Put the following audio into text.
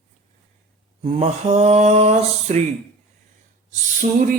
Mahashri Surya.